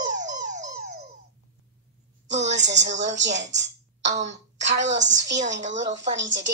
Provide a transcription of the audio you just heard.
Lula says hello kids. Carlos is feeling a little funny today.